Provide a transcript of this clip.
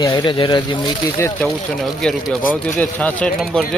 હરાજી મૂકી છે. 1411 રૂપિયા ભાવ થયો છે. 66 નંબર છે.